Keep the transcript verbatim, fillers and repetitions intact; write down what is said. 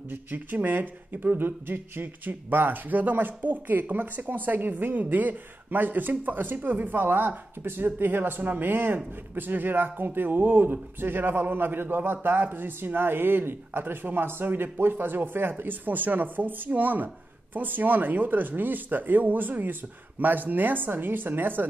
De ticket médio e produto de ticket baixo. Jordão, mas por quê? Como é que você consegue vender? Mas eu sempre, eu sempre ouvi falar que precisa ter relacionamento, que precisa gerar conteúdo, precisa gerar valor na vida do avatar, precisa ensinar ele a transformação e depois fazer oferta. Isso funciona? Funciona. Funciona. Em outras listas eu uso isso, mas nessa lista, nessa,